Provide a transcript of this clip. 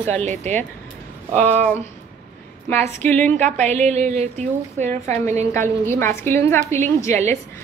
कर लेते हैं। मैस्कुलिन का पहले ले लेती हूँ, फिर फेमिनिन का लूँगी। Masculines are feeling jealous.